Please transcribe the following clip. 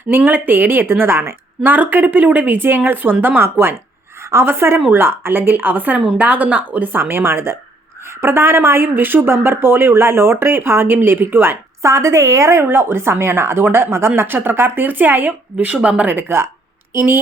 നിങ്ങളെ തേടിയെത്തുന്നതാണ്. നറുക്കെടുപ്പിലൂടെ വിജയങ്ങൾ സ്വന്തമാക്കുവാൻ അവസരമുള്ള അല്ലെങ്കിൽ അവസരമുണ്ടാകുന്ന ഒരു സമയമാണിത്. പ്രധാനമായും വിഷു ബമ്പർ പോലെയുള്ള ലോട്ടറി ഭാഗ്യം ലഭിക്കുവാൻ സാധ്യതയേറെയുള്ള ഒരു സമയമാണ്. അതുകൊണ്ട് മകം നക്ഷത്രക്കാർ തീർച്ചയായും വിഷു ബമ്പർ എടുക്കുക. ഇനി